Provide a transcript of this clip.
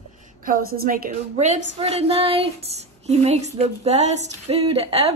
Carlos is making ribs for tonight. He makes the best food ever.